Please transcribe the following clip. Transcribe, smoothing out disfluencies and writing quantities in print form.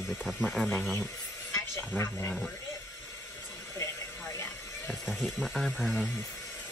They have my eyebrows. I love that. As I hit my eyebrows.